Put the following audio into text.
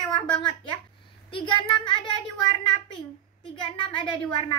Mewah banget ya. 36 ada di warna pink. 36 ada di warna